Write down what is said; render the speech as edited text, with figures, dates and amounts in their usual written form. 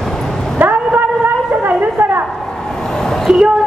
ライバル会社がいるから企業。